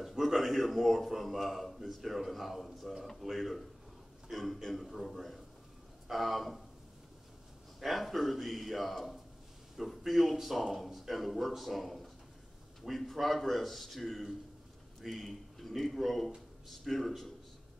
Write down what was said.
We're going to hear more from Ms. Carolyn Hollins later in the program. After the field songs and the work songs, we progress to the Negro spirituals.